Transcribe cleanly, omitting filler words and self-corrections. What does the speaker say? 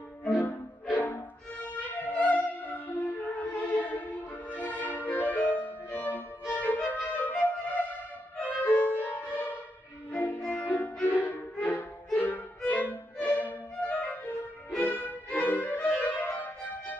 (no speech)